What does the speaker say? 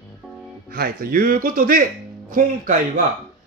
はい、ということで、今回は、